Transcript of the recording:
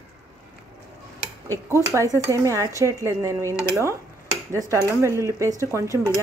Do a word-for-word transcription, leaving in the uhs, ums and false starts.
ఎక్కువ స్పైసెస్ ఏమీ యాడ్ చేయట్లేదు నేను ఇందులో, జస్ట్ అల్లం వెల్లుల్లి పేస్ట్, కొంచెం బిర్యానీ.